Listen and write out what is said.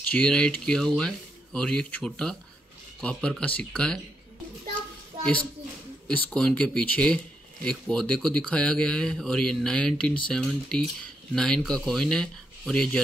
जे right किया हुआ है और ये एक छोटा कॉपर का सिक्का है। इस कॉइन के पीछे एक पौधे को दिखाया गया है और ये 1979 का कॉइन है और ये।